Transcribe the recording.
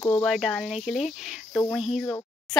गोबर डालने के लिए, तो वहीं।